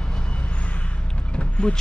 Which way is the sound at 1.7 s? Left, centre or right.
Left.